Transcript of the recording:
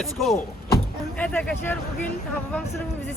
Let's go. Evet arkadaşlar, bugün Hababam sınıfı bize.